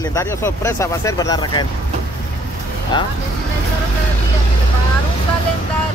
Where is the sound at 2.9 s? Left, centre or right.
Centre.